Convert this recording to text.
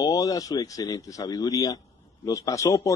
Toda su excelente sabiduría, los pasó por